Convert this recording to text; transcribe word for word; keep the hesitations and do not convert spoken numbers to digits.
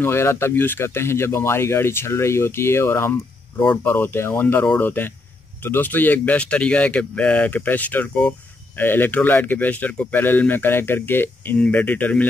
वगैरह तब यूज़ करते हैं जब हमारी गाड़ी चल रही होती है और हम रोड पर होते हैं, on the road होते हैं। तो दोस्तों ये एक बेस्ट तरीका है कि कैपेसिटर को, इलेक्ट्रोलाइट कैपेसिटर को पैरेलल में कनेक्ट करके इन बैटरी टर्मिनल।